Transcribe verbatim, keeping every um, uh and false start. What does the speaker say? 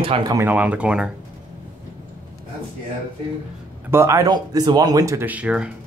Time coming around the corner. That's the attitude. But I don't, this is one winter this year.